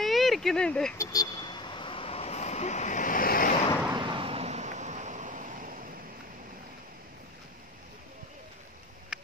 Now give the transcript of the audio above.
ഇരിക്കുന്നുണ്ട്.